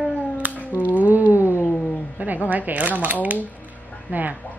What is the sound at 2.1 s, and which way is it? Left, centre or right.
Speech, right.